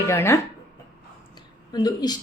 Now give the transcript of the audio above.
ಇಡೋಣ. ಒಂದು ಇಷ್ಟು.